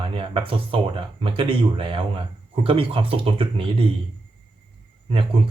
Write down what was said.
เนี่ยแบบโสดๆอ่ะมันก็ดีอยู่แล้วไงคุณก็มีความสุขตรงจุดนี้ดี เนี่ยคุณ